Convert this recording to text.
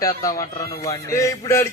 చేస్తావంటరా నువ్వు వాడిని? ఇప్పుడు.